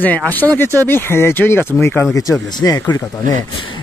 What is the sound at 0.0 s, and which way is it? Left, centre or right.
Speech, centre.